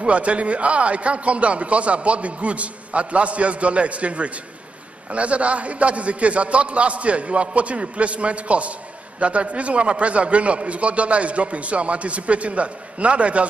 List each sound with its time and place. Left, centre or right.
0.0 s a man's voice: right